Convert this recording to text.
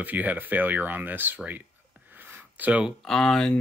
If you had a failure on this, right? So on